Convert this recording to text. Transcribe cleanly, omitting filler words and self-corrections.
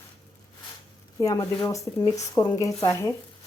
यामध्ये व्यवस्थित मिक्स करून घ्यायचं आहे.